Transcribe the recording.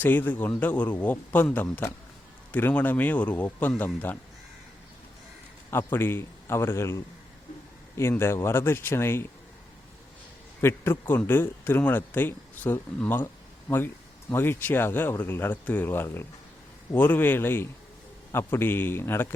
செய்து கொண்ட ஒரு ஒப்பந்தம்தான். திருமணமே ஒரு ஒப்பந்தம்தான். அப்படி அவர்கள் இந்த வரதட்சணை பெற்றுக்கொண்டு திருமணத்தை மகிழ்ச்சியாக அவர்கள் நடத்தி வருவார்கள். ஒருவேளை அப்படி நடக்க.